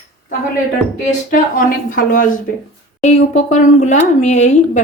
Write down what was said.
তাহলে এটার টেস্টটা অনেক ভালো আসবে। এই উপকরণগুলো আমি এই